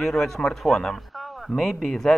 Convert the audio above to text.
Смартфоном. Maybe that.